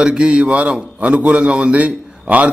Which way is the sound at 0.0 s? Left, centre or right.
Centre.